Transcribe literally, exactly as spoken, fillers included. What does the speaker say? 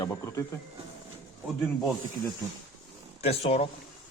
Треба крутити. Один болтик іде тут Т сорок.